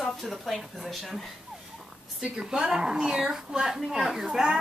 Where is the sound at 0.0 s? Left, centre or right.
Centre.